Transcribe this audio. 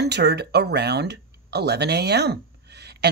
Entered around 11 a.m. And